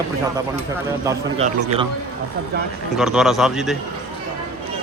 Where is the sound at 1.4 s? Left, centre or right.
Centre.